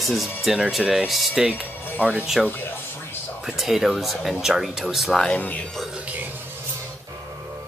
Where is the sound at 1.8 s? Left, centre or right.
Left.